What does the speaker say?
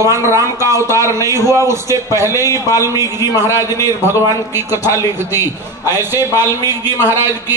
भगवान राम का अवतार नहीं हुआ उससे पहले ही वाल्मीकि जी महाराज ने भगवान की कथा लिख दी। ऐसे वाल्मीकि जी महाराज की।